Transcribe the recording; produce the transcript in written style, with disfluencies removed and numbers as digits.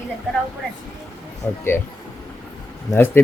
કરાવવું પડે. ઓકે, હસ્તી.